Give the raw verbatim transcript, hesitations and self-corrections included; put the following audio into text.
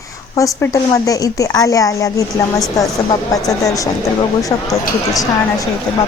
हॉस्पिटलमध्ये इथे आल्या आल्या घेतलं मस्त असं बाप्पाचं दर्शन. तर बघू शकतो किती छान असे इथे बाप्पा.